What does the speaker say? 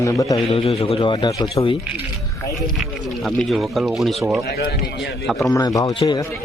બતાવી દઉં, જોઈ શકો છો 1826. આ બીજો વકલ 1900 વાળો. આ પ્રમાણે ભાવ છે.